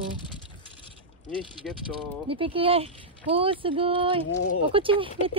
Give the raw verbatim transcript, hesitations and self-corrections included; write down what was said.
にひきゲット。にひき。おー、すごい。お、こっちに見て。